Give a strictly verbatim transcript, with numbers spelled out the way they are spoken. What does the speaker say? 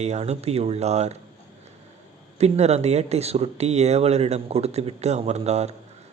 அனுப்பியுள்ளார். பின்னர் அந்த ஏட்டை சுருட்டி ஏவலரிடம் கொடுத்துவிட்டு அமர்ந்தார்.